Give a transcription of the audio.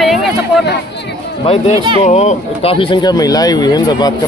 Support. भाई देख को हो, काफी संख्या महिलाएं हुई हैं, इनसे बात कर।